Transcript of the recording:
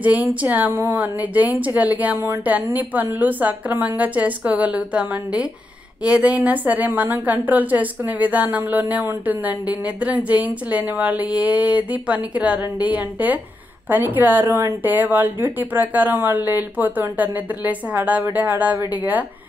జయించినాము, జయించగలిగాము అంటే అన్ని పనులు సక్రమంగా చేసుకోగలుగుతామండి. ఏదైనా సరే మనం కంట్రోల్ చేసుకునే విధానంలోనే ఉంటుందండి. నిద్రను జయించలేని వాళ్ళు ఏది పనికిరారండి. అంటే పనికిరారు అంటే వాళ్ళ డ్యూటీ ప్రకారం వాళ్ళు వెళ్ళిపోతూ ఉంటారు నిద్రలేసి హడావిడి హడావిడిగా.